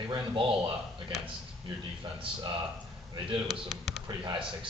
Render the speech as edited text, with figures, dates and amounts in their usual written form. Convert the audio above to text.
They ran the ball a lot against your defense. They did it with some pretty high success.